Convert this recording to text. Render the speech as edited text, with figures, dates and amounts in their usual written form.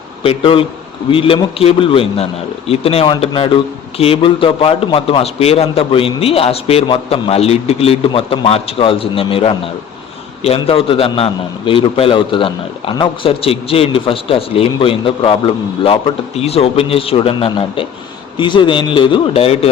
Petrol వీళ్ళేమో cable పోయింది అన్నారు. ఇతను ఏమంటున్నాడు, కేబుల్తో పాటు మొత్తం ఆ స్పేర్ అంతా పోయింది, ఆ స్పేర్ మొత్తం ఆ లిడ్కి లిడ్ మొత్తం మార్చుకోవాల్సిందే మీరు అన్నారు. ఎంత అవుతుంది అన్న అన్నాను. 1000 రూపాయలు అవుతుంది అన్నాడు. అన్న ఒకసారి చెక్ చేయండి ఫస్ట్, అసలు ఏం పోయిందో ప్రాబ్లం లోపల తీసి ఓపెన్ చేసి చూడండి అన్న. అంటే తీసేది ఏం లేదు, డైరెక్ట్గా.